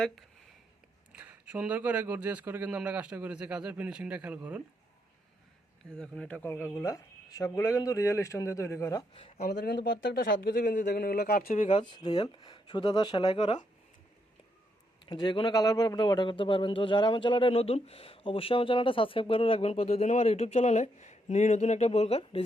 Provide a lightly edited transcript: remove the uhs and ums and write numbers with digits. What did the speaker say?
সুন্দর করে গর্জিয়াস করে কিন্তু আমরা কাজটা করেছি। কাজের ফিনিশিংটা খেয়াল করুন। এই দেখুন, এটা কলকাগুলা সবগুলো কিন্তু রিয়েল স্টোন দিয়ে তৈরি করা। আমাদের কিন্তু প্রত্যেকটা সাতগুজি কিন্তু দেখুন, এগুলো কারচুপি কাজ, রিয়েল সুতাদার সেলাই করা। যে কোনো কালার পর আপনারা অর্ডার করতে পারবেন। তো যারা আমার চ্যানেলটা নতুন, অবশ্যই আমার চ্যানেলটা সাবস্ক্রাইব করে রাখবেন। প্রতিদিন আমার ইউটিউব চ্যানেলে নিয়ে নতুন একটা বোরকার।